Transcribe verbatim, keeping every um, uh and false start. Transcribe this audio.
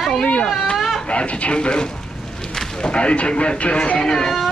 动力了。来一千块，来一千块，最后三位哦。